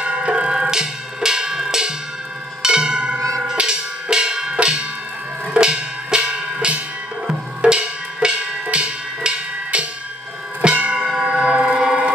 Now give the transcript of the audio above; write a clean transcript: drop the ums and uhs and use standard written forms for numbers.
(no speech)